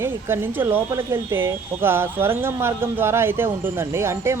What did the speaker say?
ఇక్కడ నుంచి లోపలికి వెళ్తే ఒక సొరంగం మార్గం ద్వారా అయితే ఉంటుందండి. అంటే.